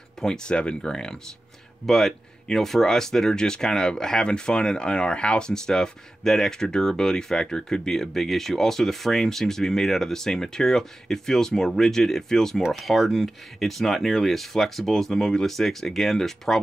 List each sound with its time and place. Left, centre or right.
0.2 s speech: centre